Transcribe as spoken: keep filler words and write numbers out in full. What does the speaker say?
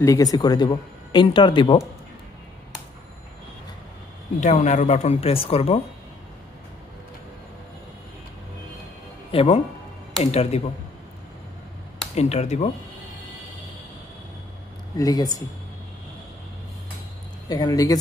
Legacy করে দিব, enter দিব, down arrow button press করব এবং এন্টার দিব, এন্টার দিব, লিগেসি। এখানে লিগেসি।